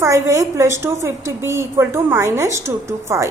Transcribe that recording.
5a plus 250b equal to minus 225.